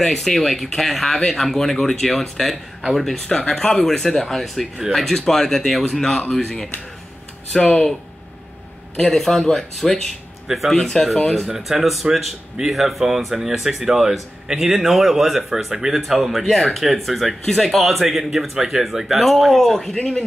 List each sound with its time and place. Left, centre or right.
0.0 s speech: centre
8.9 s speech: centre
11.4 s speech: centre
20.0 s speech: left